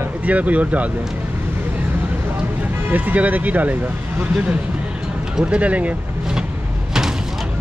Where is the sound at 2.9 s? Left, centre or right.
Right.